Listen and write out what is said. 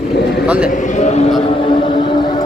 चालते.